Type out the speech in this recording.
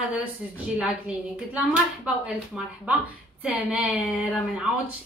قادراش تجي la clinique. قلت لها مرحبا وألف مرحبا. تماره ما نعاودش.